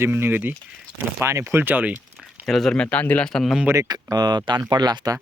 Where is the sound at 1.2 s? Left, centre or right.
Right.